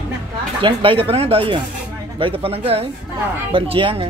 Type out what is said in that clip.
ចឹងដីតែប៉ុណ្ណឹងដីតែប៉ុណ្ណឹងទេបិណ្ឌជាង។